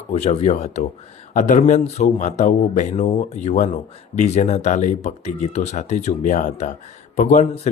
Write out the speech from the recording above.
ઉજવ્યો હતો. આ દરમિયાન સૌ માતાઓ, બહેનો, યુવાનો ડીજેના તાલે ભક્તિ ગીતો સાથે ઝૂમ્યા હતા. ભગવાન શ્રી